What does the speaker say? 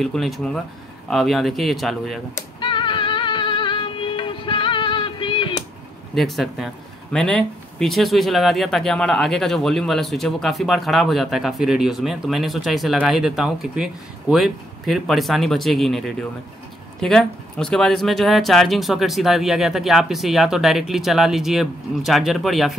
बिल्कुल नहीं छूऊंगा। अब यहाँ देखिए ये चालू हो जाएगा, देख सकते हैं। मैंने पीछे स्विच लगा दिया ताकि हमारा आगे का जो वॉल्यूम वाला स्विच है वो काफ़ी बार ख़राब हो जाता है काफ़ी रेडियोज़ में, तो मैंने सोचा इसे लगा ही देता हूँ क्योंकि कोई फिर परेशानी बचेगी नहीं रेडियो में, ठीक है। उसके बाद इसमें जो है चार्जिंग सॉकेट सीधा दिया गया था कि आप इसे या तो डायरेक्टली चला लीजिए चार्जर पर या फिर।